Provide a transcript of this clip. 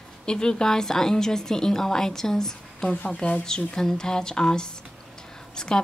If you guys are interested in our items, don't forget to contact us.